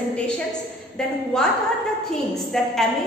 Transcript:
Then what are the things that